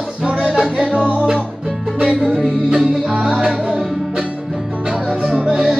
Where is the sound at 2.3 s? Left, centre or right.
Right.